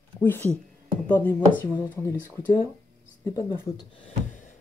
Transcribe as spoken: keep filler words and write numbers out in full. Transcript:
Wi-Fi. Pardonnez-moi si vous entendez les scooters, ce n'est pas de ma faute.